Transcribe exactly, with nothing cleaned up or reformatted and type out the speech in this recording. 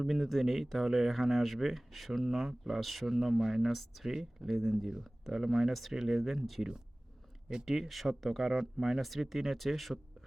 বিন্দুতে নেই তাহলে এখানে আসবে শূন্য প্লাস শূন্য minus three less than zero তাহলে minus three less than zero এটি সত্য কারণ মাইনাস থ্রি তিনের চেয়ে।